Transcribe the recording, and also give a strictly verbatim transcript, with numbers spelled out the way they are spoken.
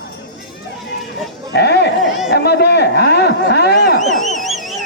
ఏ, మదే, ఆ, ఆ.